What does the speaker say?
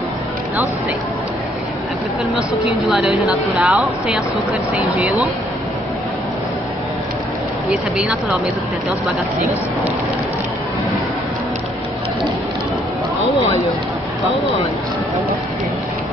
Não sei. Eu prefiro meu suquinho de laranja natural, sem açúcar, sem gelo. E esse é bem natural mesmo, que tem até os bagacinhos. Olha o óleo, olha o óleo.